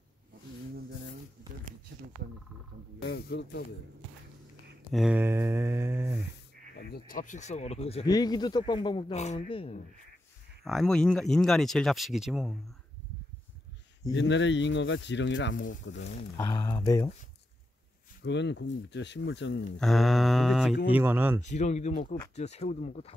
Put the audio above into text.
2년 전에는 진짜 미치도록 다녔어요, 전국에. 네, 그렇다대요. 예. 완전 잡식성으로 그죠. 메기도 떡방방 먹다 나오는데. 아니 뭐 인간이 제일 잡식이지 뭐. 옛날에 잉어가 지렁이를 안 먹었거든. 아, 왜요? 그건 저 식물성. 아, 근데 지금은 잉어는 지렁이도 먹고 저 새우도 먹고 다.